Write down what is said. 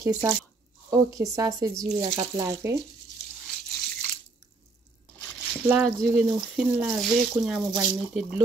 Ok, sa se diri a k ap lave. La, diri nou fin lave, kounye a mwen pral mete dlo.